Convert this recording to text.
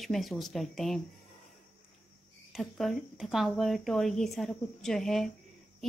महसूस करते हैं। थकावट और ये सारा कुछ जो है।